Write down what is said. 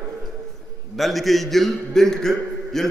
Daal di koy jël dénk ko.